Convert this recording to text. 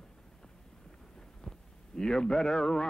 You better run.